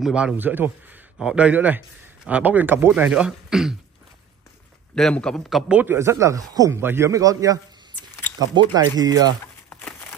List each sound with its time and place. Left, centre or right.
0.0 s speech: centre
4.9 s a man's voice: centre
9.7 s a sound: centre